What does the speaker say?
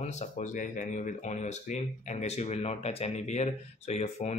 Suppose guys, when you will on your screen and guys you will not touch anywhere, so your phone.